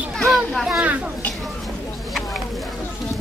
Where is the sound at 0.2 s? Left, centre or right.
Centre.